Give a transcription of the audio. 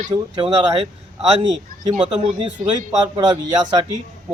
ठेवणार आहेत आणि ही मतमोजणी सुरळीत पार पडावी यासाठी.